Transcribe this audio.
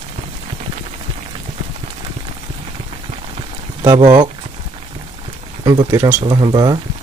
Tabok bwtwi rang sala hwnba.